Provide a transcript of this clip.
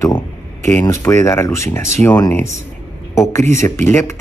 Que nos puede dar alucinaciones o crisis epilépticas.